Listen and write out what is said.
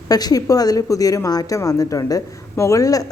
പക്ഷേ ഇപ്പോൾ അതിൽ പുതിയൊരു മാറ്റം വന്നിട്ടുണ്ട്. മുകളിൽ